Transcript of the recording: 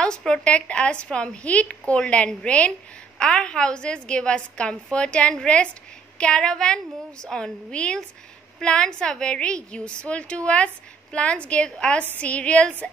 House protect us from heat, cold and rain. Our houses give us comfort and rest. Caravan moves on wheels. Plants are very useful to us. Plants give us cereals.